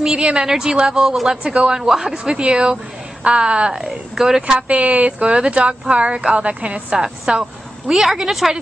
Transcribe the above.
Medium energy level, would love to go on walks with you, go to cafes, go to the dog park, all that kind of stuff. So we are going to try to